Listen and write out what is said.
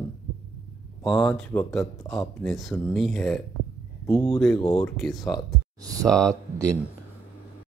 5 वक़्त आपने सुननी है पूरे गौर के साथ, 7 दिन।